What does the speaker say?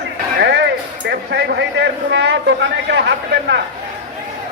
এই ব্যবসায়ী ভাইদের কোনো দোকানে কেউ হাত দেবেন না।